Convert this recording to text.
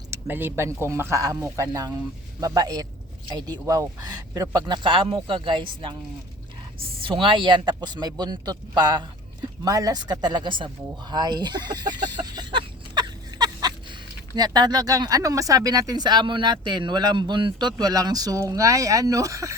Maliban kung makaamo ka ng mabait, ay di wow. Pero pag nakaamo ka guys ng sungayan tapos may buntot pa, malas ka talaga sa buhay. Na talagang ano masabi natin sa amo natin, walang buntot, walang sungay, ano.